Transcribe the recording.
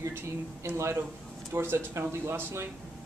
Your team in light of Dorsett's penalty last night?